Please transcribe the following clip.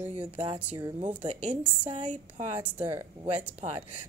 You that you remove the inside part, the wet part.